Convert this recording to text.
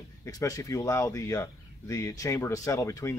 especially if you allow the chamber to settle between.